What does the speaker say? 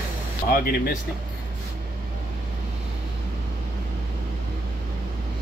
Mahogany Mystic.